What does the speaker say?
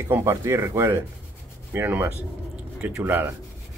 Compartir, recuerden. Miren nomás, qué chulada.